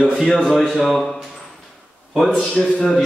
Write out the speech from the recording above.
Vier solcher Holzstifte, die